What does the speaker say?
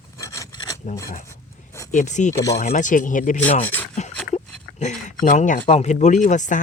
เบิ่งค่ะ FC ก็บอกให้มาเช็คเห็ดเด้อพี่น้อง น้องอย่างป่องเพชรบุรีว่าซ